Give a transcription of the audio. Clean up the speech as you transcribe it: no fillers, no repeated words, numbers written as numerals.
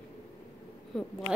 What?